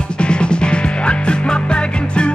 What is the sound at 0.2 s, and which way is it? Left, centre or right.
Music, left.